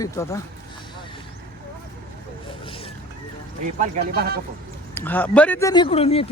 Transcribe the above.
येतो आता. हा, बरेच जण इकडून येते.